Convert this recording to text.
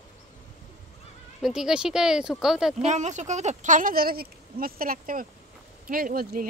मग ती कशी काय सुकवतात का? हा, मग सुकवतात. खा ना जराशी, मस्त लागते बघ. हे वजली.